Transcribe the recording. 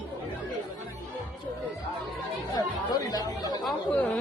Apa?